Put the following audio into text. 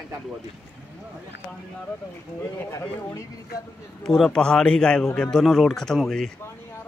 पूरा पहाड़ ही गायब हो गया, दोनों रोड ख़त्म हो गए जी।